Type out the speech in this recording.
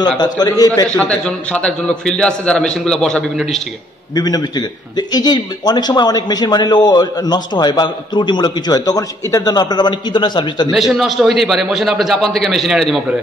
কাজ করে এই ফ্যাক্টরিতে। 7-8 জন লোক ফিল্ডে আছে যারা মেশিনগুলো বসা বিভিন্ন ডিস্ট্রিক্টে। বিভিন্ন ডিস্ট্রিক্টে। তো এই যে অনেক সময় অনেক মেশিন মানিলেও নষ্ট হয় বা ত্রুটিমূলক কিছু হয়, তখন এটার জন্য আপনারা মানে কি ধরনের সার্ভিসটা দিচ্ছেন? মেশিন নষ্ট হইতেই পারে, মেশিন আপনি জাপান থেকে মেশিন এনে দিব আপনারা।